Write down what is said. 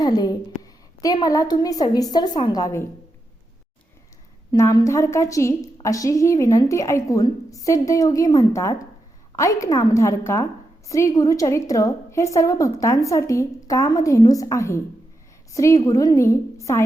झाले ते मला तुम्ही सविस्तर सांगावे. नामधारकाची अशी ही विनंती ऐकून सिद्धयोगी म्हणतात, ऐक नामधारका, श्री गुरुचरित्र हे सर्व भक्तांसाठी कामधेनूच आहे. श्री गुरूंनी.